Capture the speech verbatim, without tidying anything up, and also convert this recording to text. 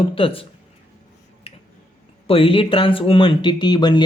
नुकतंच पहिली trans woman T T बनली.